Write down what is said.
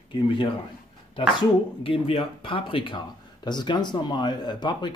Geben wir hier rein. Dazu geben wir Paprika. Das ist ganz normal Paprika.